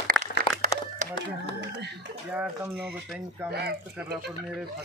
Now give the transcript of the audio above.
यार तुम लोग तो इनका मन तो कर रहा पर मेरे।